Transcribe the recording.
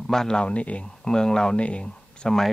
บ้านเรานี่เองเมืองเรานี่เองสมัย